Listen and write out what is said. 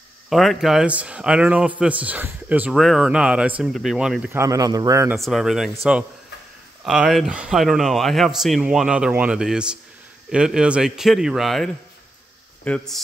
All right, guys, I don't know if this is rare or not. I seem to be wanting to comment on the rareness of everything. So I don't know. I have seen one other one of these. It is a kiddie ride. It's